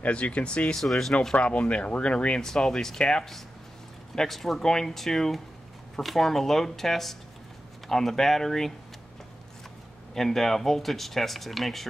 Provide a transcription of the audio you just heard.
as you can see, so there's no problem there. We're going to reinstall these caps. Next, we're going to perform a load test on the battery and a voltage test to make sure.